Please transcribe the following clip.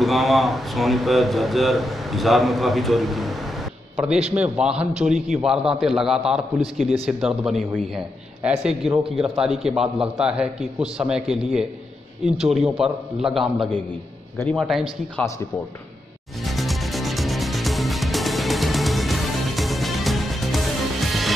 गुड़गांव, सोनीपत, झज्जर, हिसार में काफ़ी चोरी की। प्रदेश में वाहन चोरी की वारदातें लगातार पुलिस के लिए सिरदर्द बनी हुई हैं। ऐसे गिरोह की गिरफ्तारी के बाद लगता है कि कुछ समय के लिए इन चोरियों पर लगाम लगेगी। गरिमा टाइम्स की खास रिपोर्ट।